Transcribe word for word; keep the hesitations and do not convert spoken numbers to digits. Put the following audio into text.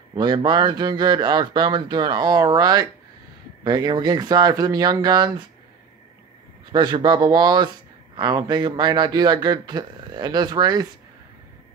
William Byron's doing good. Alex Bowman's doing all right. But, you know, we're getting excited for them young guns, especially Bubba Wallace. I don't think it might not do that good to, in this race.